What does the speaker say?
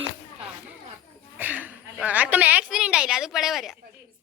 Mark മാത്സിന് ഉണ്ടായില്ല, അത് ഇപ്പോഴേ പറയാം.